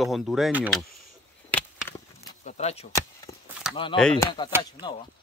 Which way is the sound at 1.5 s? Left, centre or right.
Centre.